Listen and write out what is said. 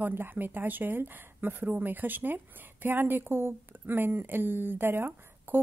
هون لحمة عجل مفرومة خشنة. في عندي كوب من الذرة، كوب.